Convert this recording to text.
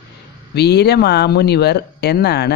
വീരമാമുനിവർ എന്നാണ്.